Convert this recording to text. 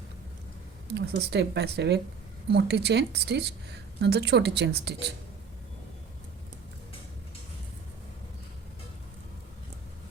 असं step by step, एक मोठी चेन स्टिच, नंतर छोटी चेन स्टिच.